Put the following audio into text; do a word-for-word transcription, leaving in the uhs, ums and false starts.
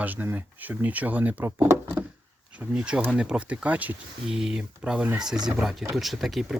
Уважними, щоб нічого не пропало, щоб нічого не провтикачить і правильно все зібрати. І тут ще такий прикол.